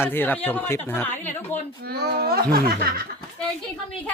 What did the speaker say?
ท่านที่รับชมคลิปนะครับ นี่แหละทุกคน แต่จริงๆเขามีแค่